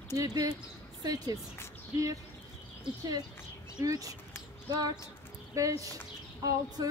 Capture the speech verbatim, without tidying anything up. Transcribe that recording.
yedi, sekiz, bir, iki, üç, dört, beş, altı.